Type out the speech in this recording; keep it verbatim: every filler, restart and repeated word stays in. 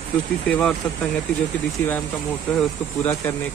स्तुति, सेवा और सत्संगति जो कि D C Y M का मोटो है, उसको पूरा करने।